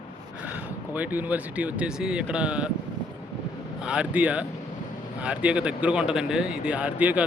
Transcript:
Kuwait university వచ్చేసి ఇక్కడ ఆర్దియాకి దగ్గరగా ఉంటుందండి. ఇది ఆర్దియా.